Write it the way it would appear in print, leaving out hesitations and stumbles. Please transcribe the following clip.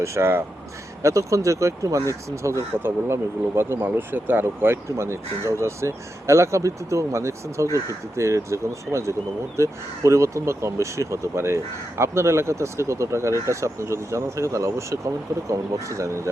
পয়সা। এতক্ষণ যে কয়েকটি মানি এক্সচেঞ্জ হাউসের কথা বললাম, এগুলো বাদে মালয়েশিয়াতে আরও কয়েকটি money exchange house আছে। এলাকা ভিত্তিতে এবং মানি এক্সচেঞ্জ হাউসের ভিত্তিতে রেট যে কোনো সময় যে কোনো মুহূর্তে পরিবর্তন বা কম বেশি হতে পারে। আপনার এলাকাতে আজকে কত টাকা রেট আছে আপনি যদি জানা থাকে তাহলে অবশ্যই কমেন্ট করে কমেন্ট বক্সে জানিয়ে যাবেন।